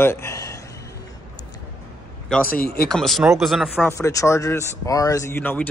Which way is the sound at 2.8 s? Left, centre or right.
Centre.